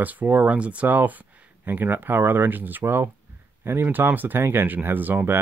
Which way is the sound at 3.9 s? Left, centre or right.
Right.